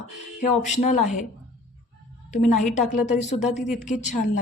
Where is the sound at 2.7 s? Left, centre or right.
Centre.